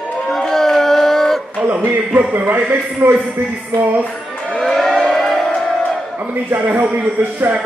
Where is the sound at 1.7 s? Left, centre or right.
Right.